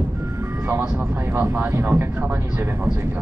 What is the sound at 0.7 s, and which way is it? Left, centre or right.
Speech, right.